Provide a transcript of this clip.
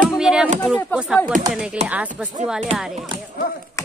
Mirem group को support करने के लिए आज बस्ती वाले आ रहे हैं।